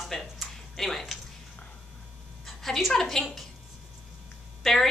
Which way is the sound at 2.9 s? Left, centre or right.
Centre.